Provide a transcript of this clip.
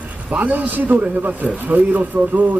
많은 시도를 해봤어요. 저희로서도.